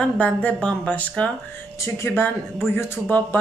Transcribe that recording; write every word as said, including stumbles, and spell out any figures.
Bende bambaşka. Çünkü ben bu YouTube'a